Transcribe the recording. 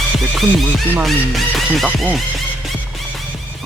큰 물기만 대충 닦고.